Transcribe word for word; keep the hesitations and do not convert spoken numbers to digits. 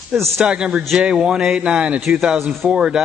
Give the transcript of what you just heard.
This is stock number J one eight nine, a two thousand four.